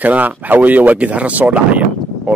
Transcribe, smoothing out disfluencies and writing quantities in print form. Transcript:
Kana waxaa weeye waa geed harro soo dhacaya.